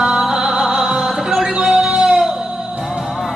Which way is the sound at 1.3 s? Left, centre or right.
Centre.